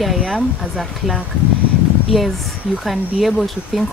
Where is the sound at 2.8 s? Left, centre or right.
Centre.